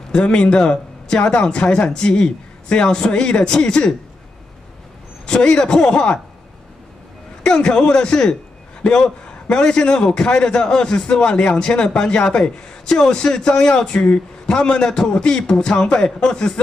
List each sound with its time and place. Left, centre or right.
0.1 s a man's voice: left
5.2 s a man's voice: left
7.4 s a man's voice: left